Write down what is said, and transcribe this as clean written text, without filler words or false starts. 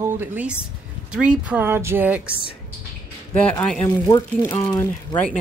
Hold at least 3 projects that I am working on right now.